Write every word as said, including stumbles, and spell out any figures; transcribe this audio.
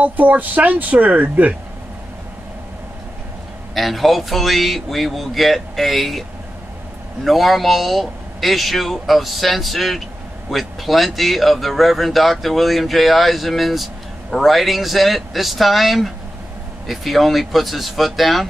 For Censored. And hopefully we will get a normal issue of Censored with plenty of the Reverend Doctor William J. Eisenman's writings in it this time, if he only puts his foot down.